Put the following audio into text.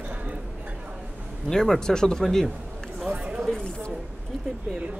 E aí, amor, o que você achou do franguinho? Nossa, que delícia. Que tempero.